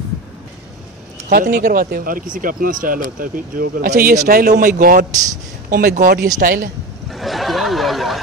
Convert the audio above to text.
खत नहीं करवाते हो? हर किसी का अपना स्टाइल होता है, कोई जो। अच्छा ये style, oh my God, oh my God, ये स्टाइल है। क्या हुआ यार?